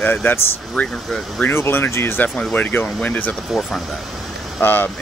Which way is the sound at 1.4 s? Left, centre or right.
Left.